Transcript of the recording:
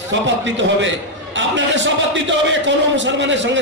শপথ নিতে হবে, আপনাকে শপথ নিতে হবে, কোন মুসলমানের সঙ্গে।